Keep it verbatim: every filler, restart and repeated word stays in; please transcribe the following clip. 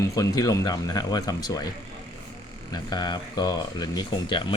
คนที่ลมดำนะฮะว่าทำสวย นะครับ ก็เหรียญนี้คงจะไม่